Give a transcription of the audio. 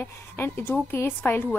And जो case file हुआ।